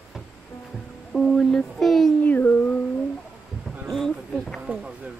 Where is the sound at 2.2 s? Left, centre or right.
Left.